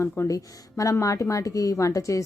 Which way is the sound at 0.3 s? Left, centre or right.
Left.